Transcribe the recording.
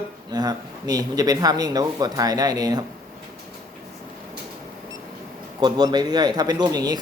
นะครับ นี่มันจะเป็นภาพนิ่งแล้วก็กดถ่ายได้เลยนะครับ กดวนไปเรื่อย ถ้าเป็นรูปอย่างนี้